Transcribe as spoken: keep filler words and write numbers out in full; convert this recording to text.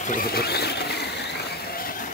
(no speech)